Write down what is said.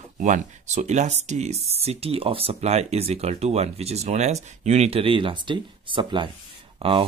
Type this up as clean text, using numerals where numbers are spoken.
1. So elasticity of supply is equal to 1, which is known as unitary elastic supply.